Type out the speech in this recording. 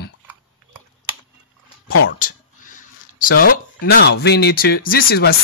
Port. So now we need to, this is what.